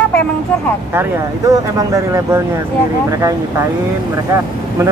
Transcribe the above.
Apa emang curhat? Karya itu emang dari labelnya sendiri, kan? Mereka yang nyiptain, mereka.